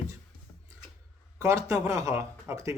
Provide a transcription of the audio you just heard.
Карта врага.